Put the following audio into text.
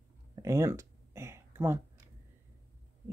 And come on.